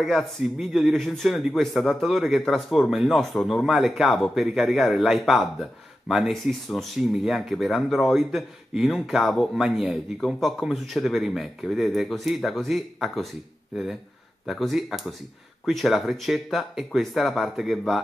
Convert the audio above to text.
Ragazzi, video di recensione di questo adattatore che trasforma il nostro normale cavo per ricaricare l'iPad, ma ne esistono simili anche per Android, in un cavo magnetico, un po' come succede per i Mac. Vedete? Così, da così a così, vedete? Da così a così. Qui c'è la freccetta e questa è la parte che va.